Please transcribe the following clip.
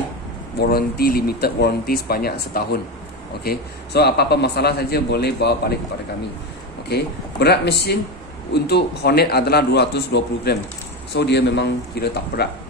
Warranty, limited warranty sebanyak setahun. Okey. So apa-apa masalah saja boleh bawa balik kepada kami. Okey. Berat mesin untuk Hornet adalah 220 gram. So dia memang kira tak berat.